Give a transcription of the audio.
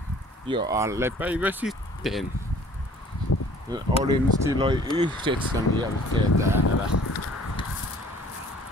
Jo alle päivä sitten. Olin silloin 9 jälkeen täällä.